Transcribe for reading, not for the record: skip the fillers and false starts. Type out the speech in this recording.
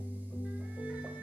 (no speech)